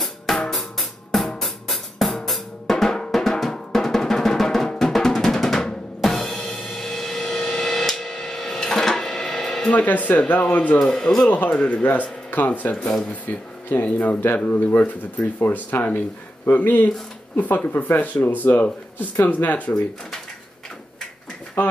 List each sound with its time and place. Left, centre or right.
0.0 s drum kit: centre
2.2 s drum: centre
6.0 s music: centre
9.7 s speech: left
10.8 s a man's voice: centre
11.2 s speech: left
11.5 s a man's voice: centre
11.8 s speech: left
12.7 s a man's voice: centre
13.8 s speech: left
18.0 s speech: left
21.6 s speech: left